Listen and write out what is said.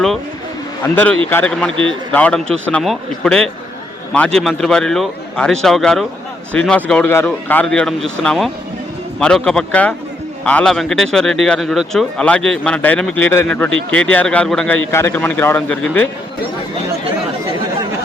అందరూ ఈ కార్యక్రమానికి రావడం చూస్తున్నాము. ఇప్పుడే మాజీ మంత్రివర్యులు హరీష్ రావు గారు, శ్రీనివాస్ గౌడ్ గారు కారు దిగడం చూస్తున్నాము. మరొక పక్క ఆలా వెంకటేశ్వర రెడ్డి గారిని చూడొచ్చు. అలాగే మన డైనమిక్ లీడర్ అయినటువంటి కేటీఆర్ గారు కూడా ఈ కార్యక్రమానికి రావడం జరిగింది.